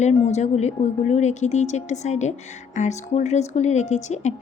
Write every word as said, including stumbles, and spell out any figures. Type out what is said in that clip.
মোজাগুলি ওইগুলোও রেখে দিয়েছি একটা সাইডে, আর স্কুল ড্রেসগুলি রেখেছি একটা।